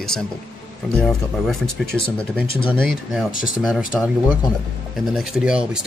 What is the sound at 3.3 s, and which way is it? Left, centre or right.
Speech, left.